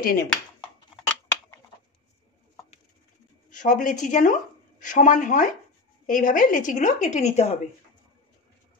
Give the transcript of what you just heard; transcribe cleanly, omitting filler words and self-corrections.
কেটে নেব। সব লেচি যেন সমান হয় এইভাবে লেচিগুলো কেটে নিতে হবে।